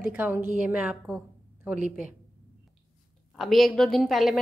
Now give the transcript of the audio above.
दिखाऊंगी ये मैं आपको होली पे। अभी एक दो दिन पहले।